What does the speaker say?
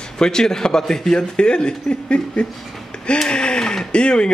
Foi tirar a bateria dele. E o